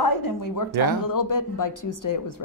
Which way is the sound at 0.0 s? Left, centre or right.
Left.